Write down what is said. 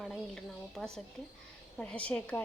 ಮಾಡಂಗಿಲ್ಲ ರೀ ನಾವು ಉಪವಾಸಕ್ಕೆ. ಬರೀ ಹಸಿಕಾಯಿ.